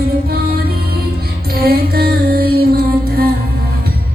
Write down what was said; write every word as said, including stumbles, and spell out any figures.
পরে ঠেকাই মাথা।